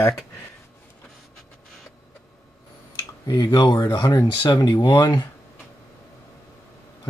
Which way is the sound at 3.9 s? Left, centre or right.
Left.